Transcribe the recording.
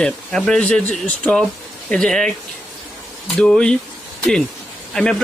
আপনার এই যে স্টপ, এই যে 1 2 3, আমি আপনার।